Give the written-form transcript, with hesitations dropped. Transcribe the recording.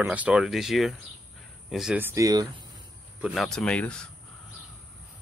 I started this year. It's just still putting out tomatoes.